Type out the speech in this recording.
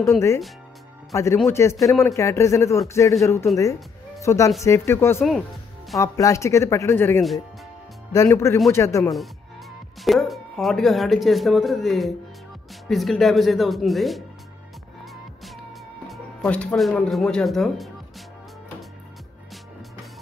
ఉంటుంది. అది రిమూవ్ చేస్తేనే మన క్యాటరేజ్ అనేది వర్క్ చేయడం జరుగుతుంది. సో దాని సేఫ్టీ కోసం ఆ ప్లాస్టిక్ అయితే పెట్టడం జరిగింది. దాన్ని ఇప్పుడు రిమూవ్ చేద్దాం మనం. హార్డ్గా హ్యాండిల్ చేస్తే మాత్రం ఇది ఫిజికల్ డ్యామేజ్ అయితే అవుతుంది. First of all ఇది మనం రిమూవ్ చేద్దాం.